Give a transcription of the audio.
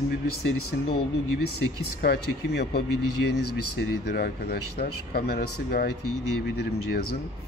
21 serisinde olduğu gibi 8K çekim yapabileceğiniz bir seridir arkadaşlar. Kamerası gayet iyi diyebilirim cihazın.